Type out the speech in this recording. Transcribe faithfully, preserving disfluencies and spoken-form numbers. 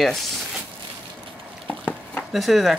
Yes, this is